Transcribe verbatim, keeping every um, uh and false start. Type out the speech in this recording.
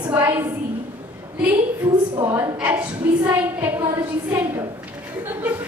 Y Z playing foosball at Visa Technology Center.